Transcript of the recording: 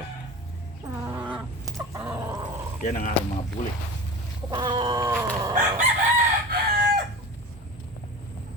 Yan ang aking mga bulik.